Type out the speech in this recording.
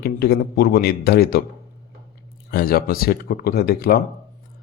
কিন্তু এখানে পূর্ব নির্ধারিত। হ্যাঁ, যে আপনার সেট কোড কোথায় দেখলাম?